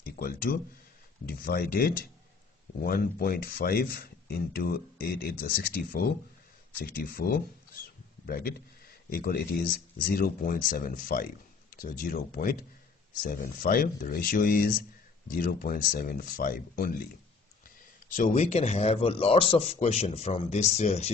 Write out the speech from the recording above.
Equal to divided 1.5 into 8 is 64, 64 bracket equal, it is 0.75. So 0.75, the ratio is 0.75 only. So we can have lots of question from this.